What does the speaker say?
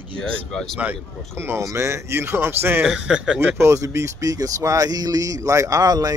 Yeah, like, come on, man. You know what I'm saying? We supposed to be speaking Swahili, like our language.